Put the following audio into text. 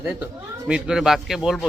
তাই তো? মিট করে বাঘকে বলবো।